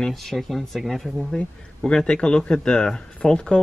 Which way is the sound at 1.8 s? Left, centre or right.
Centre.